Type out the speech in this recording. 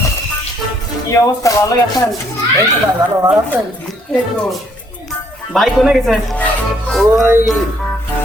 কি অবস্থা, ভালোই আছেন? এই তো ভাই, ভালো ভালো আছেন? এই তো। ভাই কোনে গেছে? ওই।